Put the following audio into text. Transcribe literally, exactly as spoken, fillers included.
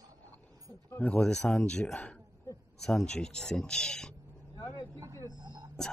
これでさんじゅう、さんじゅういちセンチ。